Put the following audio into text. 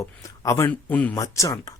அவன் உன் மச்சான்.